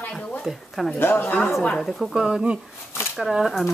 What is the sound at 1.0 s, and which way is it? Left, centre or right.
Speech, left.